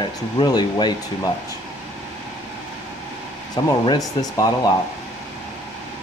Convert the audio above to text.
It's really way too much. So I'm going to rinse this bottle out.